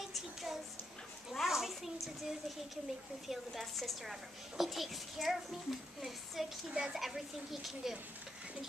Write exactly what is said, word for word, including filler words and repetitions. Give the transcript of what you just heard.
Teaches wow. Everything to do that he can make me feel the best sister ever. He takes care of me when I'm sick. He does everything he can do. And